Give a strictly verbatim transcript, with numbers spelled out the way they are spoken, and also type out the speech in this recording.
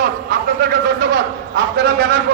আপনাদেরকে ধন্যবাদ। আপনারা ব্যানার।